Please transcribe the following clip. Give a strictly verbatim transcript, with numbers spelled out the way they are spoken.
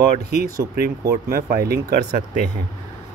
ही supreme court में filing कर सकते हैं।